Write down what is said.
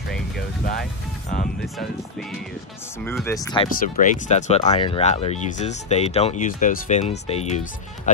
Train goes by. This has the smoothest types of brakes. That's what IronRattler uses. They don't use those fins. They use a